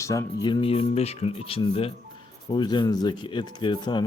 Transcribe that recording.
İşlem 20-25 gün içinde o üzerinizdeki etkileri tamamen